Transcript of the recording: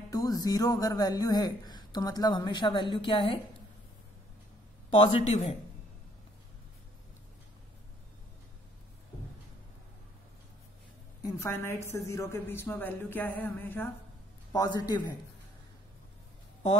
To zero अगर value है तो मतलब हमेशा वैल्यू क्या है, पॉजिटिव है। इनफाइनाइट से जीरो के बीच में वैल्यू क्या है, हमेशा पॉजिटिव है।